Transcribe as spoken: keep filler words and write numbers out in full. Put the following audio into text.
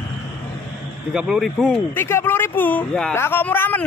tiga puluh ribu. tiga puluh ribu. Iya. Lah kok murah men?